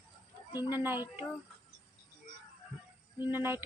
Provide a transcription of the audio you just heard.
నిన్న నైట్.